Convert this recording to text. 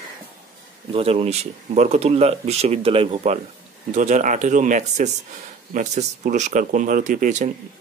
2019-এ। বরকতুল্লাহ বিশ্ববিদ্যালয় ভোপাল। 2018 ম্যাগসেস পুরস্কার কোন ভারতীয় পেয়েছেন?